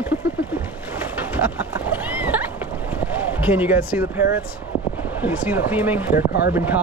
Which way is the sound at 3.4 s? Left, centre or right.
Centre.